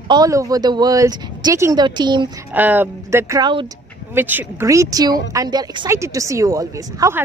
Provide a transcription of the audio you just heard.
All over the world, taking the team, the crowd which greet you, and they're excited to see you always. How has